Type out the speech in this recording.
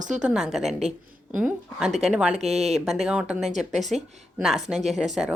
మసులుతున్నాం కదండి. అందుకని వాళ్ళకి ఇబ్బందిగా ఉంటుందని చెప్పేసి నాశనం చేసేసారు.